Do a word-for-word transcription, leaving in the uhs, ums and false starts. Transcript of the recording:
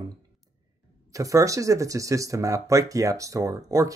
The first is if it's a system app like the App Store or